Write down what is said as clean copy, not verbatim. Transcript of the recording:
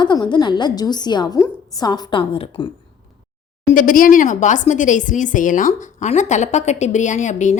வந்து நல்லா ஜூஸியாகவும் சாஃப்டாகவும் இருக்கும். இந்த பிரியாணி நம்ம பாஸ்மதி ரைஸ்லேயும் செய்யலாம். ஆனால் தலப்பாக்கட்டி பிரியாணி அப்படின்னா